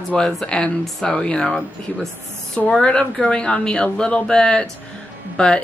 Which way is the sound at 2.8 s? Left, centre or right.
Centre.